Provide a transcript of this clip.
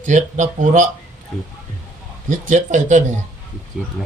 7นะปูเนาะ ติด ติด7ไปตัวนี้ ติด7ไว้